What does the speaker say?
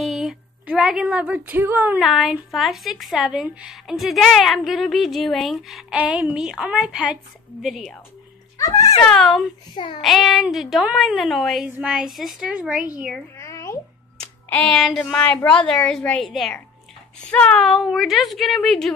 Dragon Lover 209567, and today I'm going to be doing a Meet All My Pets video. So, and don't mind the noise, my sister's right here. Hi. And my brother is right there. So, we're just going to be doing